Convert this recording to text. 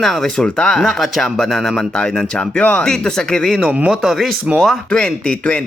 Na ang resulta. Nakachamba na naman tayo ng champion dito sa Quirino Motorismo 2020.